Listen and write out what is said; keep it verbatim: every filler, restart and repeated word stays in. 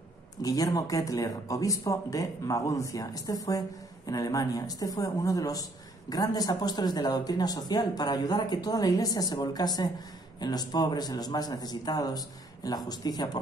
Guillermo Kettler, obispo de Maguncia. Este fue en Alemania, este fue uno de los grandes apóstoles de la doctrina social para ayudar a que toda la Iglesia se volcase en los pobres, en los más necesitados, en la justicia por